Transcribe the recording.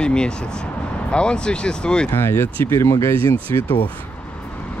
Месяц. А он существует. А, это теперь магазин цветов.